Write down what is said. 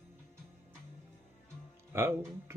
Out.